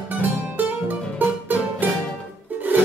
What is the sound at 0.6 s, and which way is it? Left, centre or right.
Music, right.